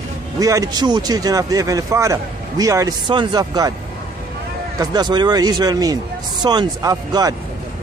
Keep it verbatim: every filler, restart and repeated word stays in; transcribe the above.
We are the true children of the Heavenly Father. We are the sons of God. Because that's what the word Israel means. Sons of God.